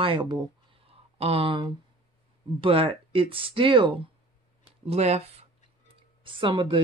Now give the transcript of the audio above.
But it still left some of the